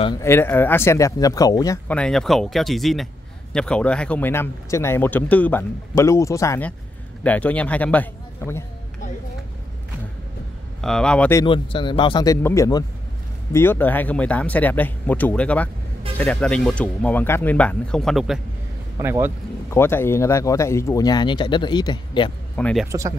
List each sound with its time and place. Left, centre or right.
0.0 s speech: centre
10.8 s speech: centre
11.4 s speech: left; by 19.3 s centre
19.7 s speech: centre
22.6 s speech: centre
22.8 s speech: centre